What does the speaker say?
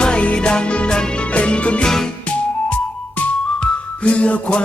ไม่ดังนั้นเป็นคนดี เพื่อความ